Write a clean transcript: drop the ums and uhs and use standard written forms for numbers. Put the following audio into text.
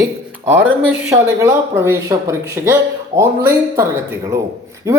RMS ಶಾಲೆಗಳ ಪ್ರವೇಶ ಪರೀಕ್ಷೆಗೆ ಆನ್ಲೈನ್ ತರಗತಿಗಳು. ಇವೆ.